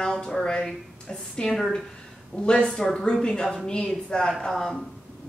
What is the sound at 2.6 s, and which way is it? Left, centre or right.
A woman's voice, centre.